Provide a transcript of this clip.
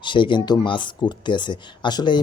সে কিন্তু মাছ কুটতে আছে। আসলে এই।